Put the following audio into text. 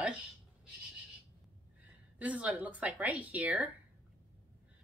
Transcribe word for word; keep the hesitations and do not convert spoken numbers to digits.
This is what it looks like right here.